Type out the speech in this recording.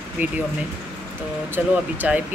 Video में। तो चलो अभी चाय पी।